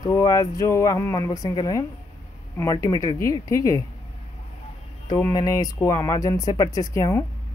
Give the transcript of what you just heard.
तो आज जो हम अनबॉक्सिंग कर रहे हैं मल्टीमीटर की, ठीक है। तो मैंने इसको अमेजन से परचेस किया हूँ।